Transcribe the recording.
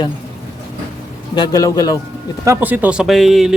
Yan. Gagalaw-galaw. Tapos ito, sabay.